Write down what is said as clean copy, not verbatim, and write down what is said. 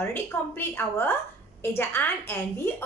Already complete our ejaan and we